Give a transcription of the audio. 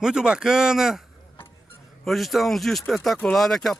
Muito bacana. Hoje está um dia espetacular. Daqui a